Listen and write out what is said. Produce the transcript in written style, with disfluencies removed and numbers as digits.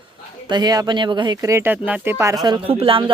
तर हे आपण हे बघा, हे क्रेट आहेत ना, ते पार्सल खूप लांब.